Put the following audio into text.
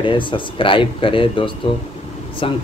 करें, सब्सक्राइब करें दोस्तों।